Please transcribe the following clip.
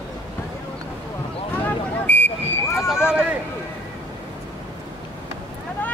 Essa bola aí!